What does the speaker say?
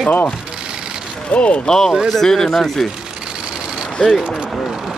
Oh. Oh, Sid and Nancy. Hey.